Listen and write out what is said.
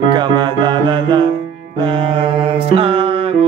Come la la la last. I